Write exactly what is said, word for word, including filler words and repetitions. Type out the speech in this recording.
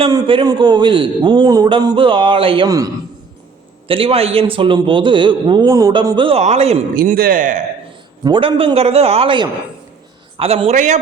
பெரும் கோவில் ஊன் உடம்பு ஆலயம். தெளிவா ஐயன் சொல்லும்போது ஊன் உடம்பு ஆலயம். இந்த உடம்புங்கிறது ஆலயம். அதை முறையாக.